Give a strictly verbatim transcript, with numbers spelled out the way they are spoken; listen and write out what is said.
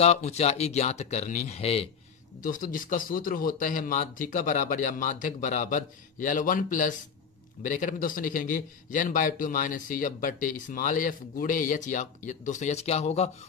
ऊंचाई ज्ञात करनी है दोस्तों, जिसका सूत्र होता है माध्यिका बराबर या माध्यक बराबर L one plus bracket में दोस्तों लिखेंगे N by two minus C F बटे स्मॉल एफ गुणे एच, या दोस्तों एच क्या होगा?